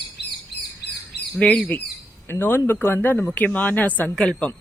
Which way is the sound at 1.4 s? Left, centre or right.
Left.